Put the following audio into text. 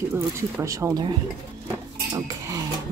Cute little toothbrush holder. Okay.